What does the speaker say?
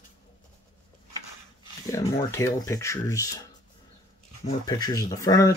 Again, more tail pictures. More pictures of the front of the